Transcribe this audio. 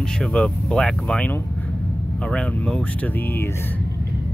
Inch of a black vinyl around most of these.